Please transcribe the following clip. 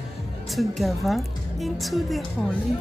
together into the hole.